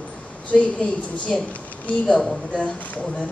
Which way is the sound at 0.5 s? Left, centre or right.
Left.